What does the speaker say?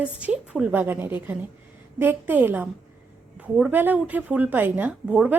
এসেছি ফুল বাগানের এখানে দেখতে এলাম। ভোরবেলা উঠে ফুল পাই না, ভোরবেলা।